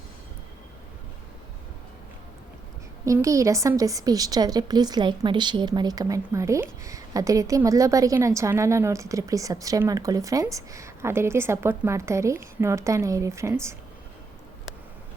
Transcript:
ನಿಮಗೆ ಈ ರಸಮ್ ರೆಸಿಪಿ ಇಷ್ಟ ಆದರೆ ಪ್ಲೀಸ್ ಲೈಕ್ ಮಾಡಿ, ಶೇರ್ ಮಾಡಿ, ಕಮೆಂಟ್ ಮಾಡಿ. ಅದೇ ರೀತಿ ಮೊದಲ ಬಾರಿಗೆ ನನ್ನ ಚಾನಲ್ನ ನೋಡ್ತಿದ್ರೆ ಪ್ಲೀಸ್ ಸಬ್ಸ್ಕ್ರೈಬ್ ಮಾಡ್ಕೊಳ್ಳಿ ಫ್ರೆಂಡ್ಸ್. ಅದೇ ರೀತಿ ಸಪೋರ್ಟ್ ಮಾಡ್ತಾಯಿರಿ, ನೋಡ್ತಾನೆ ಇರಿ ಫ್ರೆಂಡ್ಸ್.